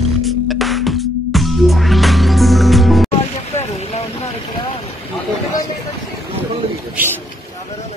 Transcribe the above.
వాళ్ళు చెప్పారు ఇలా ఉన్నారు ఇక్కడ.